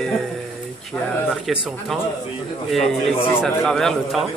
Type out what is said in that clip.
Qui a marqué son temps et il existe à travers le temps.